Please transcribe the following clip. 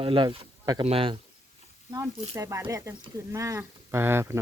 แล้วไปกันมา นอนผู้ใส่บาตรแล้วจังสิขึ้นมา ปลาพี่น้อง